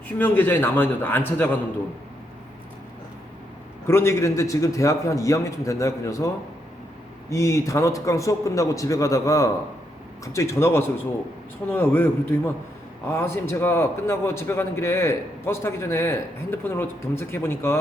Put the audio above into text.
휴면 계좌에 남아있는 돈, 안 찾아가는 돈. 그런 얘기를 했는데 지금 대학교 한 2학년쯤 됐나요, 그 녀석? 이 단어 특강 수업 끝나고 집에 가다가 갑자기 전화가 왔어요. 그래서 선호야 왜? 그랬더니만 아, 선생님 제가 끝나고 집에 가는 길에 버스 타기 전에 핸드폰으로 검색해보니까.